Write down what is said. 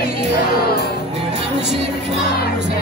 And I was in cars.